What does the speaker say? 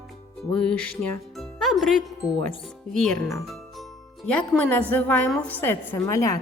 Вишня, абрикос. Вірно. Як ми називаємо все це, малята?